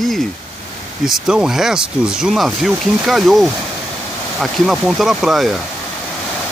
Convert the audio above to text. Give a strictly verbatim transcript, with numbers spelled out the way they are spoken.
Estão restos de um navio que encalhou aqui na ponta da praia.